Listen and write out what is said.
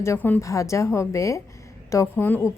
যখন ভাজা হবে তখন।